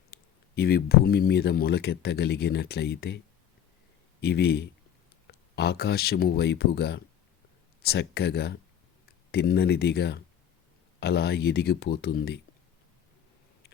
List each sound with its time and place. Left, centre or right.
0.1 s speech: left
4.2 s speech: left